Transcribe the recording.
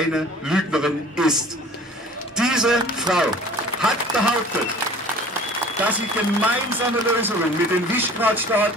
Eine Lügnerin ist. Diese Frau hat behauptet, dass sie gemeinsame Lösungen mit den Visegrad-Staaten